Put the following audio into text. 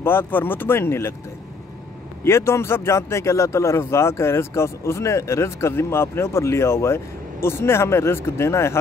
बात पर मुतमईन नहीं लगते। ये तो हम सब जानते हैं कि अल्लाह ताला रज़्ज़ाक है, रिज़्क़ का उसने रिज़्क़ का ज़िम्मा अपने ऊपर लिया हुआ है, उसने हमें रिज़्क़ देना है।